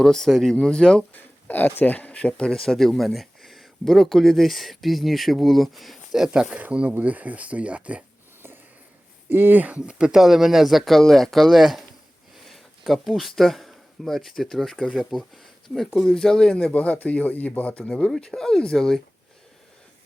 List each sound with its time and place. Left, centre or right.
0.0 s speech: centre
1.1 s speech: left
2.5 s speech: centre
6.5 s speech: right
9.3 s speech: right; by 11.9 s centre
12.9 s speech: centre
16.0 s speech: centre
16.7 s speech: left